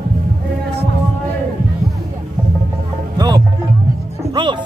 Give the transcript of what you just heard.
Tuh. Terus.